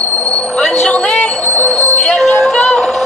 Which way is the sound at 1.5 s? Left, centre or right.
Centre.